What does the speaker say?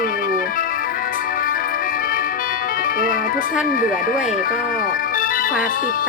กลัวทุกท่านเบื่อด้วยก็ ฝากติดต